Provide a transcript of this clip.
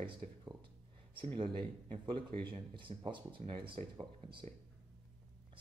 Difficult. Similarly, in full occlusion, it is impossible to know the state of occupancy.